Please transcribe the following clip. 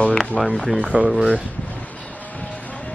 Lime green colorway.